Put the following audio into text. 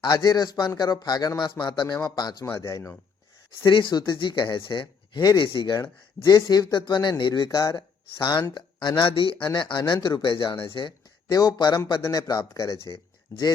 આજે રસપાન કરો ફાગણ માસ મહાત્મ્યમાં પાંચમા અધ્યાયનો. શ્રી સૂતજી કહે છે, હે ઋષિગણ, જે શિવ તત્વને નિર્વિકાર, શાંત, અનાદિ અને અનંત રૂપે જાણે છે તેઓ પરમપદને પ્રાપ્ત કરે છે. જે